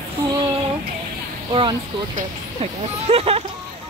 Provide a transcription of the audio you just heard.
School or on school trips, I guess.